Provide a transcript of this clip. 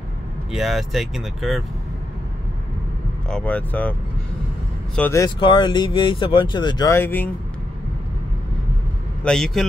Yeah, it's taking the curve all by itself. So this car alleviates a bunch of the driving. Like, you can